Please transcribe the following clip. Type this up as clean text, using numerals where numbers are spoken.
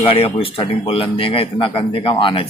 गाड़ी का पूरी स्टार्टिंग बोलन देगा, इतना कम से कम आना।